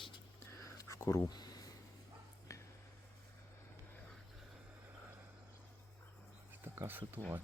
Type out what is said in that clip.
В кору. Ось така ситуація.